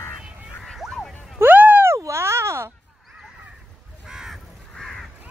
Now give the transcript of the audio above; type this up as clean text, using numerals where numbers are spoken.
Wow.